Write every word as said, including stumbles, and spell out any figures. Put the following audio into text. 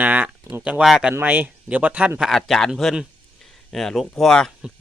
นะจังว่ากันไหมเดี๋ยวบ่ท่านพระอาจารย์เพิ่น เออหลวงพ่อ